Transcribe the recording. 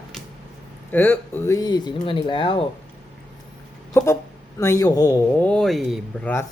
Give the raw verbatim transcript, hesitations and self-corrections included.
เออเอ้ยสีน้ำเงินอีกแล้วปุ๊บปุ๊บในโอ้โห บรัส